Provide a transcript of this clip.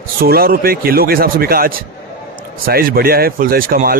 16 रुपये किलो के हिसाब से बिका आज। साइज बढ़िया है, फुल साइज का माल।